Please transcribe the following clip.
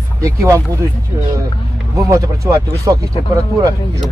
Які вам будуть, ви можете працювати в високих температурах.